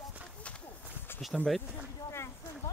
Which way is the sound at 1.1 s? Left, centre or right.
Left.